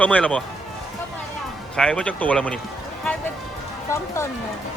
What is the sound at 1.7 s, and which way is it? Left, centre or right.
Speech, centre.